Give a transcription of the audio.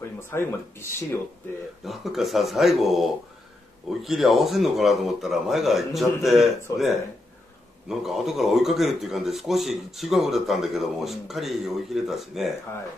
ぱりもう最後までびっしり追って、なんかさ、最後追い切り合わせんのかなと思ったら前が行っちゃって、そうですね。なんか後から追いかけるっていう感じで少しちぐはぐだったんだけども、しっかり追い切れたしね。はい。